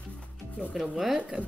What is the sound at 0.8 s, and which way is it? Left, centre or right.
Speech, centre.